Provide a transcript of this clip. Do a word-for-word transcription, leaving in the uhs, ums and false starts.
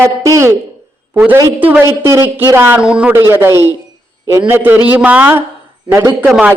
புதைத்து வைத்திருக்கிறான் உன்னுடையதை. என்ன தெரியுமா? நடுக்கமாகி.